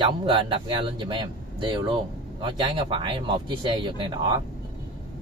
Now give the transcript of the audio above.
Chống rồi anh đạp ga lên giùm em, đều luôn, ngó trái ngó phải, một chiếc xe vượt đèn đỏ.